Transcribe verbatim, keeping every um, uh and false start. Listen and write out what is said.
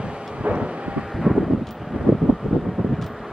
(no speech)